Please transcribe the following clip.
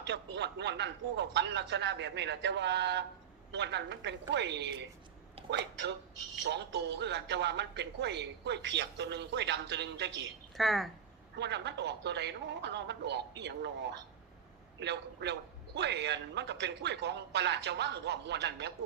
แต่งวดนั้นปู่ก็ฝันลักษณะแบบนี้แหละ แต่ว่างวดนั้นมันเป็นควายเถิกสองตัวคือกัน แต่ว่ามันเป็นควายเผือกตัวหนึ่ง ควายดำตัวหนึ่งตะกี้ ค่ะ งวดนั้นมันออกตัวใดเนาะ มันออกอีหยังเนาะ แล้วควายอันมันก็เป็นควายของพระราชวังพร้อม งวดนั้นแหมครู